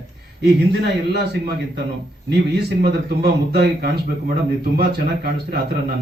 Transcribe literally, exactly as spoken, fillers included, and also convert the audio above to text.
ಈ ಹಿಂದಿನ ಎಲ್ಲಾ ಸಿನಿಮಾಗಿಂತನೂ ನೀವು ಈ ಸಿನಿಮಾದಲ್ಲಿ ತುಂಬಾ ಮುದ್ದಾಗಿ ಕಾಣಿಸ್ಬೇಕು ಮೇಡಮ್. ನೀವು ತುಂಬಾ ಚೆನ್ನಾಗಿ ಕಾಣಿಸ್ತೀರಿ. ಆ ಥರ ನಾನು.